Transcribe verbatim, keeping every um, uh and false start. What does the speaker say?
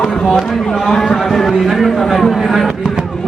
อวยพรให้พี่น้องชาวชลบุรีและพี่น้องชาวไทยทุกท่านนี้เป็น